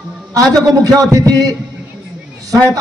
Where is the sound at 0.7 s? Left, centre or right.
Right.